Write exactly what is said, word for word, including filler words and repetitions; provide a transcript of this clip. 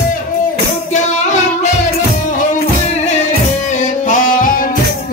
तो क्या करूं मैं खालिक।